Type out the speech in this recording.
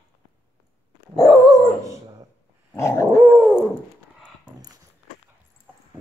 That's a nice shot.